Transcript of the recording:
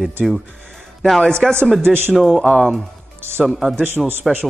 To do. Now it's got some additional special